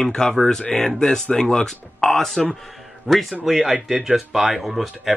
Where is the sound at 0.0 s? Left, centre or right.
Centre.